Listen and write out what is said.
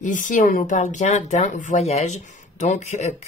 Ici, on nous parle bien d'un voyage. Donc,